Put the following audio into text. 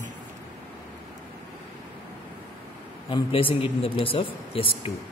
I am placing it in the place of S2.